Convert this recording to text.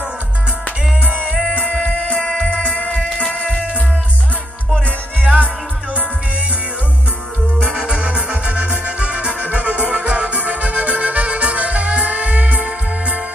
Es por el llanto que lloro.